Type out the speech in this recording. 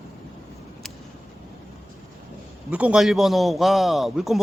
물건관리번호가 물건